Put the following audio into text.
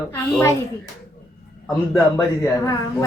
અંબાજીથી. અંબાજીથી આવ્યા. હા.